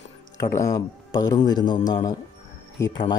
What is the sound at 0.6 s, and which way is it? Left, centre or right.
Speech, centre.